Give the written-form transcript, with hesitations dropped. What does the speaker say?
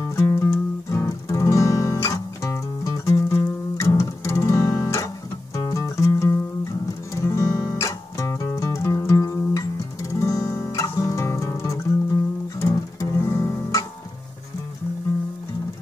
(no speech)